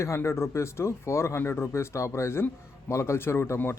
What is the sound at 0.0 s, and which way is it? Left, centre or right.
Speech, left.